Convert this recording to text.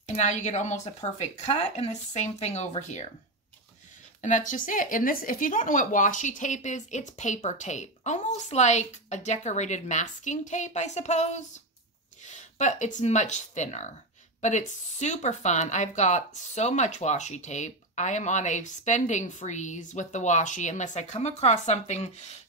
And now you get almost a perfect cut, and the same thing over here. And that's just it. And this, if you don't know what washi tape is, it's paper tape. Almost like a decorated masking tape, I suppose. But it's much thinner. But it's super fun. I've got so much washi tape. I am on a spending freeze with the washi unless I come across something